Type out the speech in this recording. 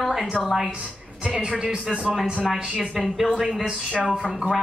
And delight to introduce this woman tonight. She has been building this show from ground.